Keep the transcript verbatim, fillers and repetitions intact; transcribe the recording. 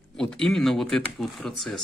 Вот именно вот этот вот процесс.